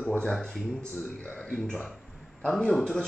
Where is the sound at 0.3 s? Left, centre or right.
Centre.